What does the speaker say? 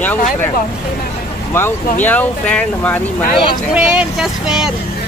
Meow friend. Meow friend हमारी Yes, friend, just friend.